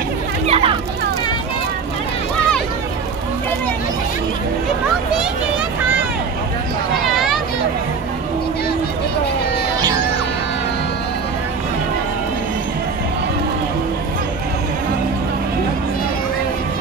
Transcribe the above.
你唔好指住一齊。